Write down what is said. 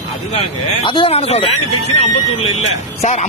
அதுதாங்க. அதுதான் நானும் சொல்றேன். மேனுஃபேக்சரிங் அம்பத்தூர்ல இல்ல. சார்.